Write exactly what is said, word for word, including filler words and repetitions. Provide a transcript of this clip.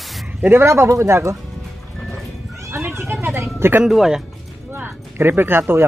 Jadi berapa Bu punya aku? Ambil chicken nggak tadi? Chicken dua ya? Dua. Keripik satu yang.